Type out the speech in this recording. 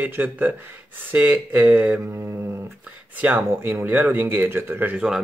Se siamo in un livello di engaged, cioè ci sono